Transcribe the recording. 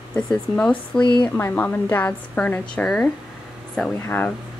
This is mostly my mom and dad's furniture. So we have